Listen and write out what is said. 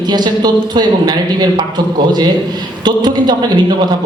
ইতিহাসের তথ্য এবং ন্যারেটিভের পার্থক্য, যে তথ্য কিন্তু আপনাকে ভিন্ন কথা।